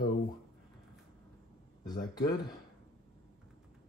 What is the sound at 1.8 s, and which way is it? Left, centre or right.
Speech, centre.